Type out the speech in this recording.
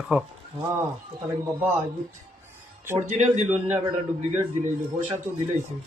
দেখো। হ্যাঁ, কথা লাগে বাবা, অরিজিনাল দিল না বেটা, ডুপ্লিকেট দিলাইলো, পয়সা তো দিলাইছে।